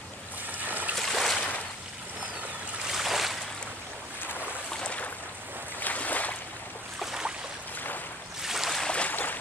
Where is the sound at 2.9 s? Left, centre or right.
Centre.